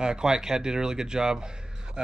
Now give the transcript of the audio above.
QuietKat did a really good job.